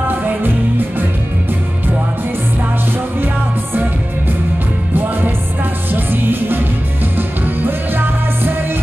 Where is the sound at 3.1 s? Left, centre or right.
Right.